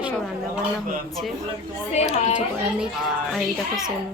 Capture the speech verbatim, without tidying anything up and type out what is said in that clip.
সব রান্না বান্না হচ্ছে, কিছু করার নেই। আর এই দেখো সোনু।